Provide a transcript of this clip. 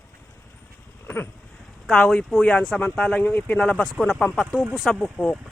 Kahoy po yan, samantalang yung ipinalabas ko na pampatubo sa buhok.